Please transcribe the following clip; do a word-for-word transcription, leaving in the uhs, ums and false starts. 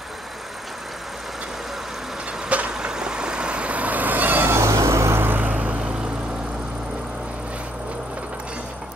(no speech)